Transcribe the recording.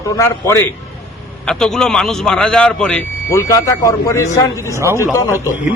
ঘটনার পরে এতগুলো মানুষ মারা যাওয়ার পরে কলকাতা কর্পোরেশন যদি সচেতন হতো।